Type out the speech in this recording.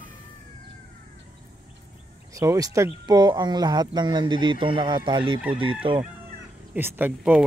So stag po ang lahat ng nanditong nakatali po dito. Stag po.